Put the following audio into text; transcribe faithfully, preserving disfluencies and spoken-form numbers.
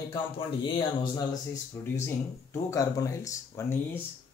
Compound A on ozonolysis producing two carbonyls. One is